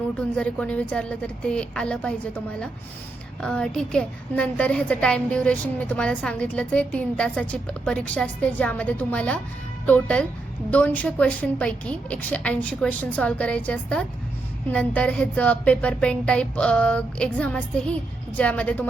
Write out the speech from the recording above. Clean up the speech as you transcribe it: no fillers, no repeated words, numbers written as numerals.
उठून जरी कोणी विचारलं तरी ते आलं पाहिजे तुम्हाला. ठीक आहे. नंतर ह्याचं टाईम ड्युरेशन मी तुम्हाला सांगितलंच आहे. 3 तासाची परीक्षा असते, ज्यामध्ये तुम्हाला टोटल 200 क्वेश्चनपैकी 180 क्वेश्चन सॉल्व करायचे असतात. नंतर ह्याचं paper pen type exam असते ही, ज्यामध्ये तुम्हाला.